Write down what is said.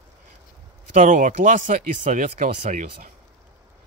Второго класса из Советского Союза.